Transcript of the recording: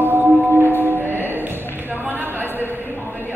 Ժամանակ այս դեպքերում ավելի։